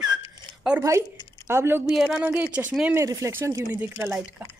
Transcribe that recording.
और भाई आप लोग भी हैरान हो गए चश्मे में रिफ्लेक्शन क्यों नहीं दिख रहा लाइट का।